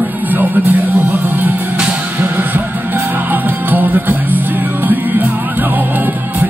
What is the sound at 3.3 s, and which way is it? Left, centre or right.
Music, right.